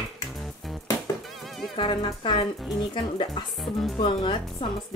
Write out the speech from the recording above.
Dikarenakan ini kan udah asem banget sama.